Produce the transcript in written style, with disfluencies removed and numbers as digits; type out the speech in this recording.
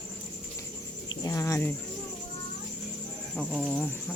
Yan. Oo.